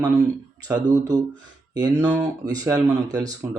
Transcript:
మనం చదువుతూ ఎన్నో విషయాలు మనం తెలుసుకుంటాం.